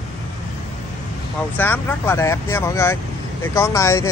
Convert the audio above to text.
Màu xám rất là đẹp nha mọi người. Thì con này thì